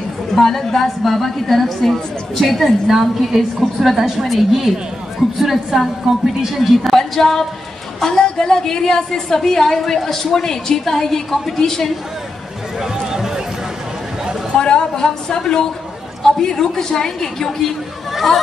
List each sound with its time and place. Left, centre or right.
0.3 s a woman's voice: centre
7.0 s a woman's voice: centre
12.8 s a sound: centre
14.6 s a woman's voice: left